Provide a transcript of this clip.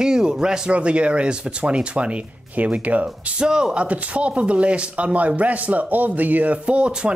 Who Wrestler of the Year is for 2020. Here we go. So, at the top of the list on my Wrestler of the Year for